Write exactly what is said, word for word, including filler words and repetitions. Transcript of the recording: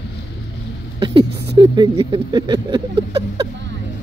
He's sitting in it.